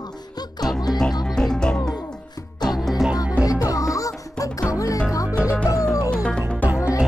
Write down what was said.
Gobble gobble. Gobble gobble gobble gobble.